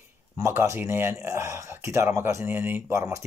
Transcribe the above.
Makasiineja, kitaramagasiineja, niin varmasti.